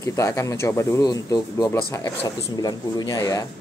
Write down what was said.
Kita akan mencoba dulu untuk 12HF 190 nya ya.